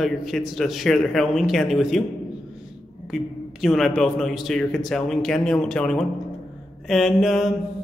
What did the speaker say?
Your kids to share their Halloween candy with you. You and I both know you steal your kids' Halloween candy. I won't tell anyone. And